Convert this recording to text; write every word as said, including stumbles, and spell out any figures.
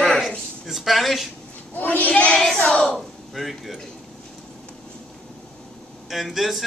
In Spanish? Universo. Very good. And this